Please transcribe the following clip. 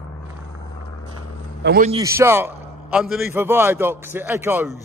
And when you shout underneath a viaduct, it echoes.